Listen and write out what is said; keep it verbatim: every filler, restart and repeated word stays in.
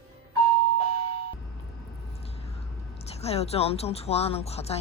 제가 요즘 엄청 좋아하는 과자.